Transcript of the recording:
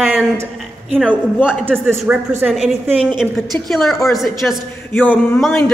And, you know, what does this represent? Anything in particular, or is it just your mind